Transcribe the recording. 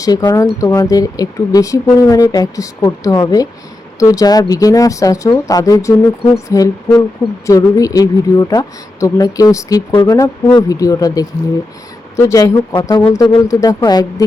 সে কারণে তোমাদের একটু বেশি পরিমাণে প্র্যাকটিস করতে হবে। তো যারা বিগিনার্স আছো তাদের জন্য খুব হেল্পফুল, খুব জরুরি এই ভিডিওটা। তোমরা কেউ স্কিপ করবে না, পুরো ভিডিওটা দেখে নেবে। তো যাই হোক, কথা বলতে বলতে দেখো একদিক।